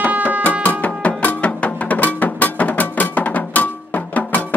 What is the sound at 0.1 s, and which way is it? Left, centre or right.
Music, right.